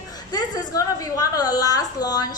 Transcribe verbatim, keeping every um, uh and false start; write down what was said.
This is gonna be one of the last launch.